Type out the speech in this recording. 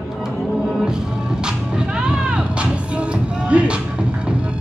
Yeah.